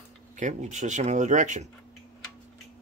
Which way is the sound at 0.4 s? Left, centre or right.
Right.